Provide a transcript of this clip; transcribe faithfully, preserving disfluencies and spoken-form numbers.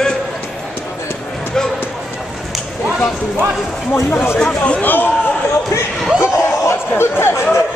Come on, you gotta stop doing it.